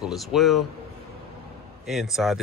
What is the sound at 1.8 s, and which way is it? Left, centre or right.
Speech, centre.